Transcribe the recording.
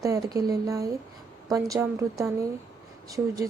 तयार केलेला आहे. पंचामृताने शिवजी.